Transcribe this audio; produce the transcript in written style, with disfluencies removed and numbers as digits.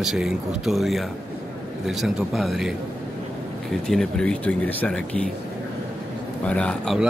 En custodia del Santo Padre, que tiene previsto ingresar aquí para hablar.